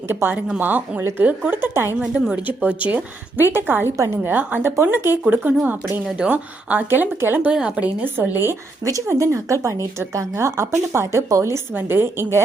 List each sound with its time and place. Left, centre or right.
0.1 s a woman's voice: right
1.7 s speech: right
2.3 s a woman's voice: right
7.5 s a woman's voice: centre
8.2 s speech: right
8.8 s speech: right
11.7 s speech: right